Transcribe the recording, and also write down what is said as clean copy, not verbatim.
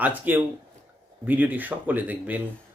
আজকেও ভিডিওটি সকলে দেখবেন।